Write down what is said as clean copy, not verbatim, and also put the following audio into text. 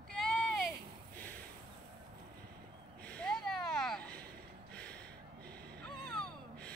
Okay. Better. Ooh.